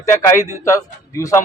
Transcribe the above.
त्या काही दिवसा.